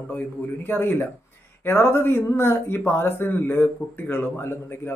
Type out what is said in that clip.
എന്ന് പോലും എനിക്കറിയില്ല. യഥാർത്ഥത്തിൽ ഇന്ന് ഈ പാലസ്തീനിൽ കുട്ടികളും അല്ലെന്നുണ്ടെങ്കിൽ